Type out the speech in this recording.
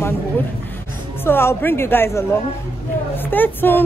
Wood. So I'll bring you guys along. Stay tuned.